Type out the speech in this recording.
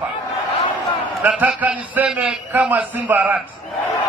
Nataka niseme kama Simba Arati.